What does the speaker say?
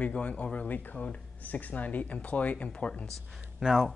Be going over LeetCode 690, employee importance. Now,